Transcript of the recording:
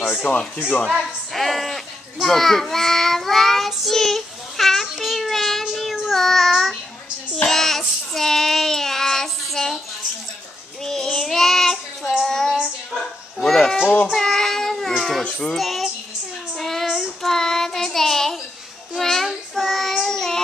All right, come on, keep going. Go quick. Happy when you are. Yes, sir, yes, sir. Be thankful. What that full? You ate too much food? One for the day, one for the.